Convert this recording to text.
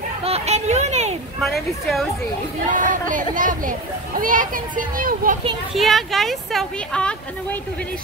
And your name? My name is Josie. Lovely, lovely. We are continue walking here, guys. So we are on the way to Venice.